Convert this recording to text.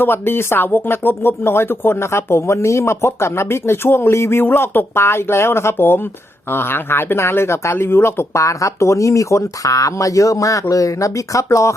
วัสดีสาวกนักรบงบน้อยทุกคนนะครับผมวันนี้มาพบกับนาบิ๊กในช่วงรีวิวรอกตกปลาอีกแล้วนะครับผมห่างหายไปนานเลยกับการรีวิวรอกตกปลานะครับตัวนี้มีคนถามมาเยอะมากเลยนะบิ๊กครับรอ